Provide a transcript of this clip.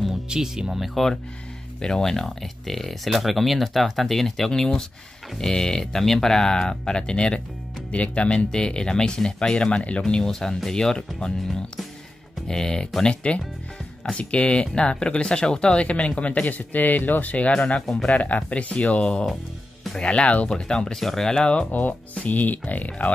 Muchísimo mejor. Pero bueno, se los recomiendo, está bastante bien este Omnibus. También para tener directamente el Amazing Spider-Man, el Omnibus anterior con este. Así que nada, espero que les haya gustado. Déjenme en comentarios si ustedes lo llegaron a comprar a precio regalado, porque estaba a un precio regalado, o si ahora.